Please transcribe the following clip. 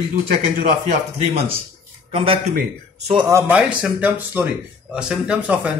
Do check angiography after 3 months. Come back to me. So mild symptoms, slowly. Symptoms of